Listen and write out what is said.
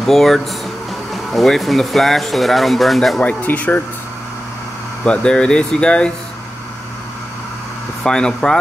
Boards away from the flash so that I don't burn that white t-shirt. But there it is, you guys, the final product.